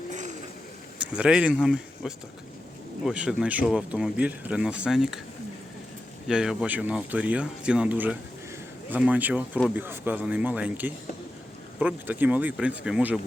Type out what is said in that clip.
З рейлінгами. Ось так. Ось ще знайшов автомобіль Renault Scenic. Я його бачив на Авторіа. Ціна дуже заманчива. Пробіг вказаний маленький. Пробіг такий малий, в принципі, може бути.